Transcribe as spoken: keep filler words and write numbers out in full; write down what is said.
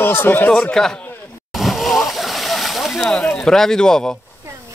Powtórka. Prawidłowo.